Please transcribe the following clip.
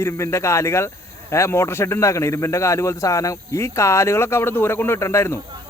ഇരുമ്പിന്റെ കാലുകൾ, motor shed ഉണ്ടാക്കണം, ഇരുമ്പിന്റെ കാല് പോലത്തെ സാധനം. ഈ കാലുകളൊക്കെ അവിടെ ദൂരെ കൊണ്ട് ഇട്ടിട്ടുണ്ടായിരുന്നു.